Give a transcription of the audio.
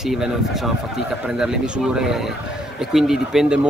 E noi facciamo fatica a prendere le misure e quindi dipende molto.